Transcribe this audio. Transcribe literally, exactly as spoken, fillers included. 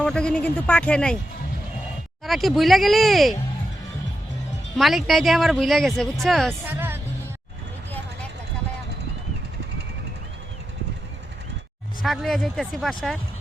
Tomato কিনি কিন্তু পাখে নাই। তারা কি ভুলে গেলি? মালিক নাই দিয়ে আমার ভুলে গেছে, বুঝছস? শাক লিয়ে যাইতেছি বাসায়।